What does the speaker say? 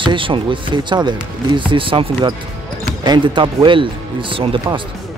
With each other. Is this something that ended up well, is on the past?